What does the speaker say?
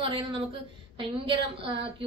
പറയുന്നത് നമുക്ക് ഭയങ്കര.